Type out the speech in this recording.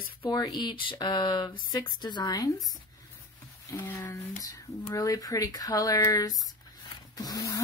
4 each of 6 designs, and really pretty colors.